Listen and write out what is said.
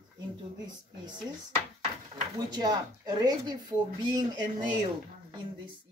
Into these pieces, which are ready for being a nail in this.